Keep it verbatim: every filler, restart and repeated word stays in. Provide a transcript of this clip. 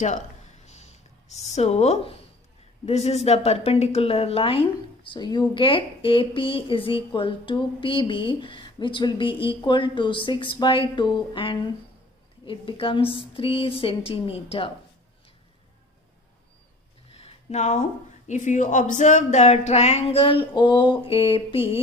So this is the perpendicular line. So you get A P is equal to P B, which will be equal to six by two, and it becomes three centimeter. Now if you observe the triangle O A P,